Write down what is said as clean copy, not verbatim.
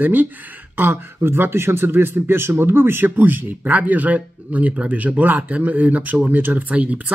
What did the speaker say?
A w 2021 odbyły się później, prawie że, no nie prawie że, bo latem, na przełomie czerwca i lipca.